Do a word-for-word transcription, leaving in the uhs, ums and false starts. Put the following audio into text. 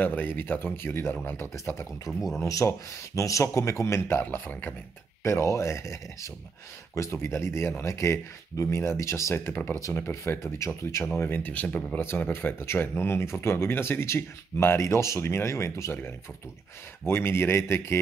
Avrei evitato anch'io di dare un'altra testata contro il muro. Non so, non so come commentarla, francamente. Però, eh, insomma, questo vi dà l'idea, non è che duemiladiciassette preparazione perfetta, diciotto, diciannove, venti sempre preparazione perfetta, cioè non un infortunio nel duemilasedici, ma a ridosso di Milan-Juventus arriva l'infortunio. Voi mi direte che